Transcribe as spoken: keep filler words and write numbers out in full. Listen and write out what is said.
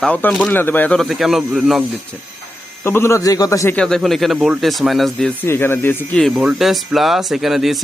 তাও তো আমি বলি না যে ভাই এত রাতে কেন নক দিচ্ছেন। তো বন্ধুরা, যে কথা সেই কাজ। দেখুন, এখানে ভোল্টেজ মাইনাস দিয়েছি, এখানে দিয়েছি কি ভোল্টেজ প্লাস, এখানে দিয়েছি।